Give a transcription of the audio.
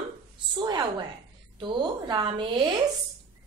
सोया हुआ है, तो राम is.